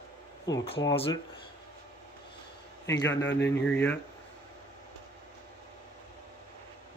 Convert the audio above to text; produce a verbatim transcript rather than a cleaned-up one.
Little closet. Ain't got nothing in here yet.